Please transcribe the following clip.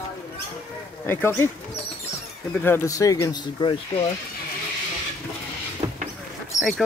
Hey, Cocky. A bit hard to see against the grey sky. Hey, Cocky.